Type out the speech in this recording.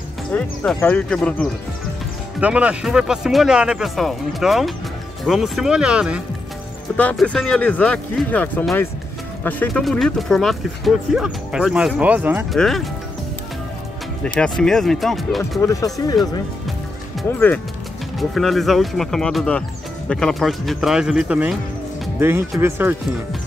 Eita, caiu e quebrou tudo. Tamo na chuva é pra se molhar, né, pessoal? Então, vamos se molhar, né? Eu tava pensando em alisar aqui, Jackson, mas achei tão bonito o formato que ficou aqui, ó. Parece mais rosa, né? É? Deixar assim mesmo, então? Eu acho que eu vou deixar assim mesmo, hein? Vamos ver. Vou finalizar a última camada daquela parte de trás ali também. Daí a gente vê certinho.